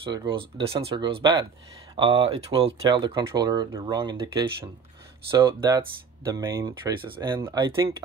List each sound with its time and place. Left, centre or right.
0.1 s speech: centre